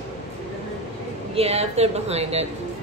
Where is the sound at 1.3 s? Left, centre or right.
Centre.